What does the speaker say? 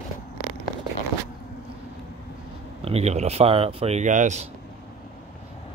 Let me give it a fire up for you guys.